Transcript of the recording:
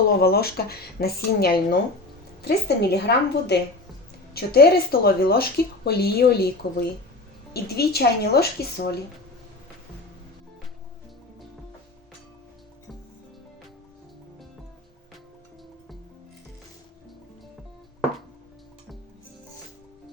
Столова ложка насіння льну, 300 мг води, 4 столові ложки олії олійкової і 2 чайні ложки солі.